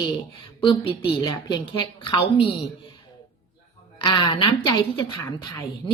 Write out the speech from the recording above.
ปลื้มปิติแล้วเพียงแค่เขามี น้ำใจที่จะถามไถ่